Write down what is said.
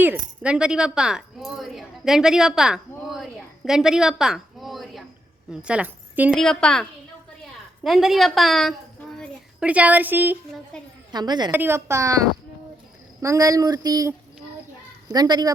Ganpati Bappa, Ganpati Bappa, Ganpati Bappa. चला, तीन बाप्पा, गणपती बाप्पा. पुढच्या वर्षी. थांबा जरा. गणपती बाप्पा, मंगलमूर्ती, गणपती बाप्पा.